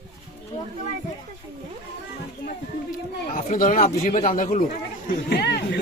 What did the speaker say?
আপনি ধরেন আব্দুল ভাই টান্দা খুলুক।